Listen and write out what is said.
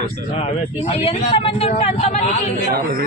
ఎంతమంది ఉంటే అంతమందికి ఇంట్లో.